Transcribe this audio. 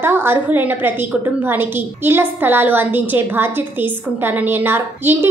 అర్హులైన ప్రతి కుటుంబానికి ఇళ్ల స్థలాలు అందించే బాధ్యత తీసుకుంటానని అన్నారు. ఇంటి